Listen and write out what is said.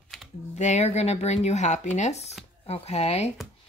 They are going to bring you happiness, okay?